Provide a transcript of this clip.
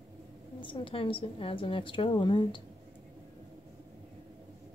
And sometimes it adds an extra element.